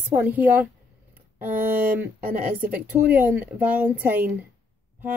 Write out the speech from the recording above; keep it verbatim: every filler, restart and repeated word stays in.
This one here, um, and it is the Victorian Valentine.